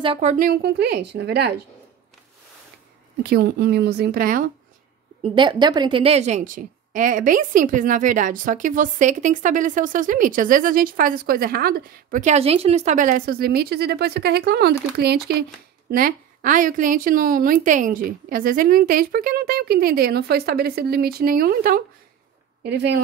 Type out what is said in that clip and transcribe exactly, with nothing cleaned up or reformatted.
Acordo nenhum com o cliente, não é verdade? Aqui um, um mimozinho pra ela. Deu, deu pra entender, gente? É, é bem simples, na verdade, só que você que tem que estabelecer os seus limites. Às vezes a gente faz as coisas erradas porque a gente não estabelece os limites e depois fica reclamando que o cliente que, né? Ah, e o cliente não, não entende. E às vezes ele não entende porque não tem o que entender, não foi estabelecido limite nenhum, então ele vem lá.